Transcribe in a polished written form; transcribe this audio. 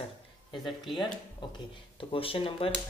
Is that clear? Okay, तो question number